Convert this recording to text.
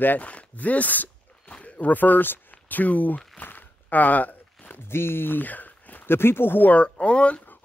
That this refers to the people who are on.